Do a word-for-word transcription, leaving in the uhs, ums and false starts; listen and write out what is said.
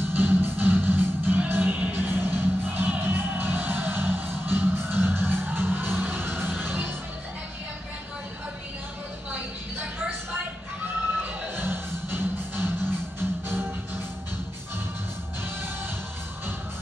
We just made it to M G M Grand Garden Arena for the fight. It's our first fight.